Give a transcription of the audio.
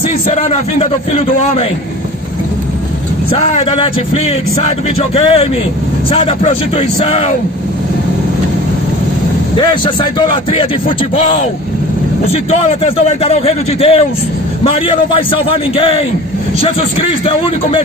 Assim será na vinda do Filho do Homem. Sai da Netflix, sai do videogame, sai da prostituição. Deixa essa idolatria de futebol. Os idólatras não herdarão o reino de Deus. Maria não vai salvar ninguém. Jesus Cristo é o único.